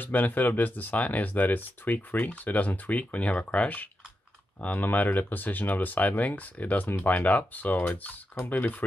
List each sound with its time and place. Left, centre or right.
0.0 s speech: left